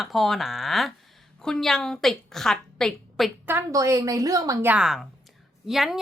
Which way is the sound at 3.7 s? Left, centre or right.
Right.